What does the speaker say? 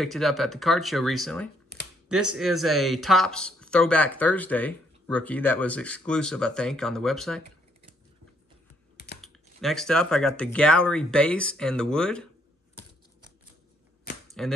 Picked it up at the card show recently. This is a Topps Throwback Thursday rookie that was exclusive, I think, on the website. Next up, I got the gallery base and the wood. And